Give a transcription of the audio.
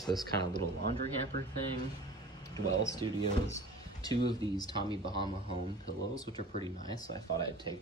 This kind of little laundry hamper thing, Dwell Studios, two of these Tommy Bahama Home pillows, which are pretty nice, so I thought I'd take